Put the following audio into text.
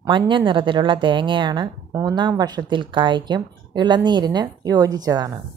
മഞ്ഞ നിറത്തിലുള്ള തേങ്ങയാണ്. മൂന്നാം വർഷത്തിൽ കായ്ക്കും. ഇളനീരിന് യോജിച്ചതാണ്.